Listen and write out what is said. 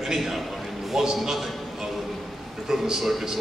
Anyhow, I mean, there was nothing other than equivalent circuits.